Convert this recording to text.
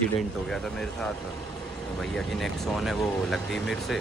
Accident हो गया था मेरे साथ, तो भैया की नेक्सॉन है वो लग गई मेरे से।